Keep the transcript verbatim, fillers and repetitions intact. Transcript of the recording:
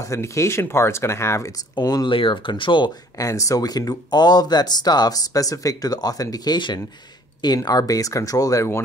Authentication part is gonna have its own layer of control. And so we can do all of that stuff specific to the authentication in our base control that we want.